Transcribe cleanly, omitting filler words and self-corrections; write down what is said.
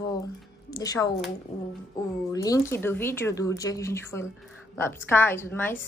Vou deixar o link do vídeo do dia que a gente foi lá buscar e tudo mais.